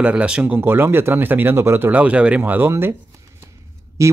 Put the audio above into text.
La relación con Colombia. Trump está mirando para otro lado, ya veremos a dónde. Y